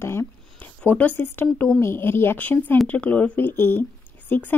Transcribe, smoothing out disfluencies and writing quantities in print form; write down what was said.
है। फोटोसिस्टम 2 में reaction centre chlorophyll A 600।